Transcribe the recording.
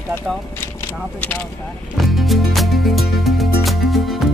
दिखाता हूँ कहाँ पे क्या होता है।